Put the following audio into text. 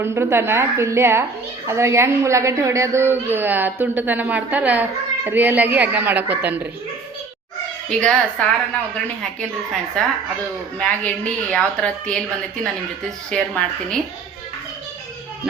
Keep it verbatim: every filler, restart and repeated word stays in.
ಕೊಂಡ್ರತನ ಪಿಲ್ಯ ಅದ್ರಾಗ ಹೆಂಗೆ ಉಳ್ಳಾಗಡ್ಡಿ ಹೊಡ್ಯೋದು, ಗ- ತುಂಟತನ ಮಾಡ್ತಾರ. ರಿಯಲ್ ಆಗಿ ಹಂಗೆ ಮಾಡಕೋತಾನ್ರಿ. ಈಗ ಸಾರನ್ನ ಒಗ್ಗರಣೆ ಹಾಕೇನ್ರಿ ಫ್ರೆಂಡ್ಸ. ಅದು ಮ್ಯಾಗ ಎಣ್ಣೆ ಯಾವ ಥರ ತೇಲ್ ಬಂದೈತಿ, ನಾನು ನಿಮ್ಮ ಜೊತೆ ಶೇರ್ ಮಾಡ್ತೀನಿ.